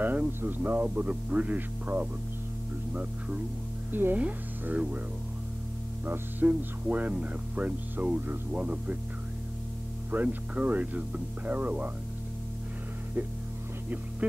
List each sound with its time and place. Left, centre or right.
0.0 s speech: right
6.0 s speech: right
10.1 s speech: right